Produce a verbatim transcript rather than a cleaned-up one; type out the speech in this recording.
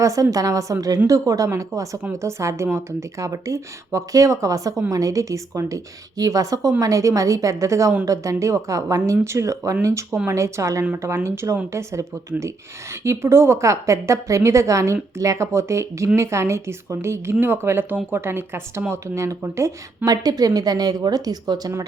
వశం ధనవశం రెండు కూడా మనకు వసకొమ్మతో సాధ్యమవుతుంది. కాబట్టి ఒకే ఒక వసకొమ్మ అనేది తీసుకోండి. ఈ వసకొమ్మ అనేది మరీ పెద్దదిగా ఉండొద్దండి. ఒక one inch one inch కొమ్మ అనేది చాలు అనమాట. వన్ ఇంచులో ఉంటే సరిపోతుంది. ఇప్పుడు ఒక పెద్ద ప్రమిద కానీ లేకపోతే గిన్నె కానీ తీసుకోండి. గిన్నె ఒకవేళ తోముకోవటానికి కష్టం అవుతుంది అనుకుంటే మట్టి ప్రమిద అనేది కూడా తీసుకోవచ్చు అనమాట.